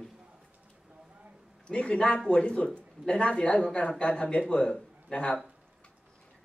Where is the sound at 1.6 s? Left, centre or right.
Left.